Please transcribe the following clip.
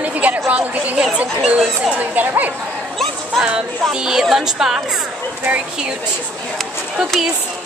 If you get it wrong, we'll give you hints and clues until you get it right. The lunchbox, very cute. Cookies.